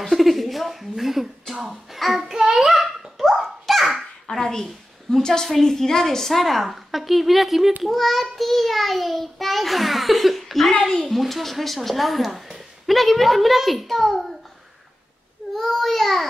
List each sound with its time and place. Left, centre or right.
0.0 s a sound: centre
2.2 s child singing: centre
2.7 s dog: centre
4.3 s a sound: centre
5.1 s a woman's voice: centre
10.7 s a woman's voice: centre
15.5 s child singing: centre